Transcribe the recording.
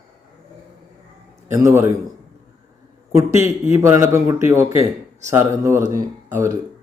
എന്ന് പറയുന്നു. കുട്ടി, ഈ പറയുന്ന പെൺകുട്ടി ഓക്കെ സാർ എന്ന് പറഞ്ഞ് അവർ.